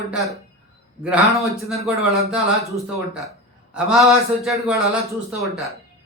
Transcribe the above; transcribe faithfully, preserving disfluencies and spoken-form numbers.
ఉంటారు. గ్రహణం వచ్చిందని కూడా వాళ్ళంతా అలా చూస్తూ ఉంటారు. అమావాస్య వచ్చాడికి వాళ్ళు అలా చూస్తూ ఉంటారు.